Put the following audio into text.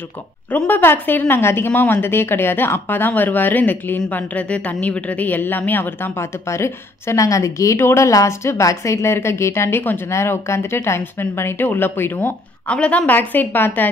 இருக்கோம். ரொம்ப back side நாங்கள் அதிகமாக வந்ததே கிடையாது. அப்பா தான் வருவார். இந்த க்ளீன் பண்ணுறது, தண்ணி விடுறது எல்லாமே அவர் தான் பார்த்துப்பாரு. ஸோ நாங்கள் அந்த கேட்டோட லாஸ்ட்டு பேக் சைடில் இருக்க கேட்டாண்டே கொஞ்சம் நேரம் உட்காந்துட்டு டைம் ஸ்பெண்ட் பண்ணிவிட்டு உள்ளே போயிடுவோம். அவ்வளோதான் பேக் சைடு பார்த்தாச்சு.